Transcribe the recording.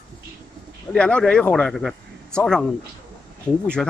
练了这以后呢，这个早上空腹血。